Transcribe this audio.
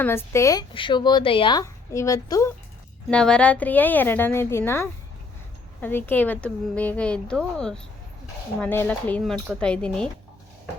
ನಮಸ್ತೆ, ಶುಭೋದಯ. ಇವತ್ತು ನವರಾತ್ರಿಯ ಎರಡನೇ ದಿನ. ಅದಕ್ಕೆ ಇವತ್ತು ಬೇಗ ಎದ್ದು ಮನೆಯೆಲ್ಲ ಕ್ಲೀನ್ ಮಾಡ್ಕೋತಾ ಇದ್ದೀನಿ.